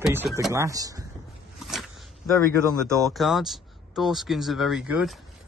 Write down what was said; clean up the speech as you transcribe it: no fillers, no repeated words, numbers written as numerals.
Piece of the glass. Very good on the door cards. Door skins are very good.